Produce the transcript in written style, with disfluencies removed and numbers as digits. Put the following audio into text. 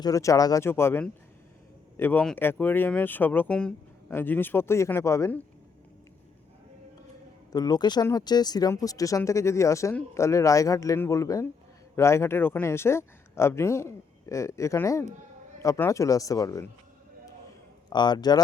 ছোটো চারা গাছও পাবেন এবং অ্যাকোয়ারিয়ামের সব রকম জিনিসপত্রই এখানে পাবেন। তো লোকেশান হচ্ছে শ্রীরামপুর স্টেশন থেকে যদি আসেন তাহলে রায়ঘাট লেন বলবেন, রায়ঘাটের ওখানে এসে আপনি এখানে আপনারা চলে আসতে পারবেন। আর যারা